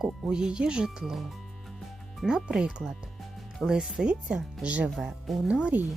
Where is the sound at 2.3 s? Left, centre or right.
Centre.